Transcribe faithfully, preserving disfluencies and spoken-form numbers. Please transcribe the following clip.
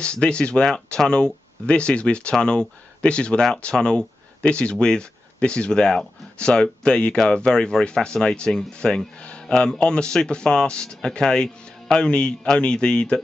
This is without tunnel, this is with tunnel, this is without tunnel, this is with, this is without. So there you go, a very, very fascinating thing. Um, on the Superfast, okay, only only the, the,